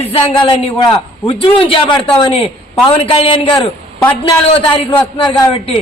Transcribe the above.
సంఘాలన్నీ కూడా ఉద్యమం చేపడతామని పవన్ కళ్యాణ్ గారు 14వ తారీఖున వస్తున్నారు కాబట్టి.